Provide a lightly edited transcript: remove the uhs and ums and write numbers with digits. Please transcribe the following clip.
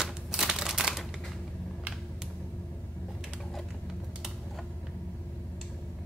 (no speech)